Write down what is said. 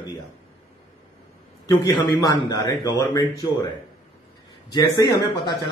दिया, क्योंकि हम ईमानदार हैं, गवर्नमेंट चोर है। जैसे ही हमें पता चला।